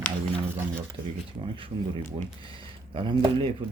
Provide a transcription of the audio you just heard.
আরবি নামের বাংলা অর্থ রেখেছি। অনেক সুন্দর এই বই। আলহামদুলিল্লাহ।